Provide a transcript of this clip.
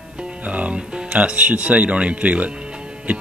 I should say you don't even feel it. It